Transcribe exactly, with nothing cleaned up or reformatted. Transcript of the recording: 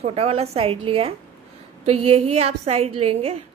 छोटा वाला साइज लिया है, तो यही आप साइज लेंगे।